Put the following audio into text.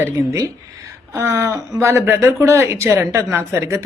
జరిగింది. వాళ్ళ బ్రదర్ కూడా ఇచ్చారంట, అది నాకు సరిగ్గా.